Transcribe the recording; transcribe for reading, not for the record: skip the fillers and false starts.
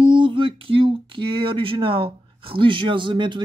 Tudo aquilo que é original, religiosamente.